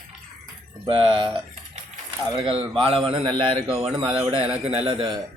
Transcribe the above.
இப்போ அவர்கள் வாழ வேணும், நல்லா இருக்க வேணும். அதை விட எனக்கு நல்லது.